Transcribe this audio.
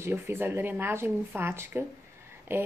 Eu fiz a drenagem linfática.